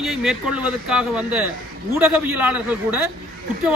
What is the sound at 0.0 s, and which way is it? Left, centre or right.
Speech, centre.